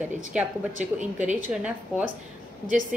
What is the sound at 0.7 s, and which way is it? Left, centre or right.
Speech, right.